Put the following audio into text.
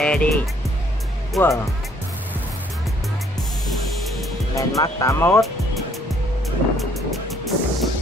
Đi. Wow. Lên max 81.